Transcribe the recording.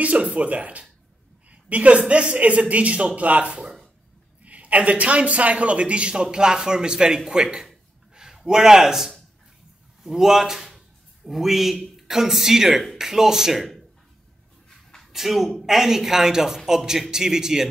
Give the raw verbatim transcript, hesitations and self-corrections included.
Reason for that? Because this is a digital platform, and the time cycle of a digital platform is very quick. Whereas what we consider closer to any kind of objectivity and